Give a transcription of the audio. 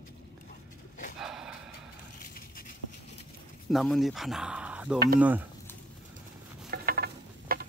나뭇잎 하나도 없는.